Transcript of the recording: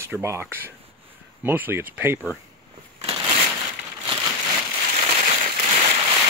Box. Mostly it's paper.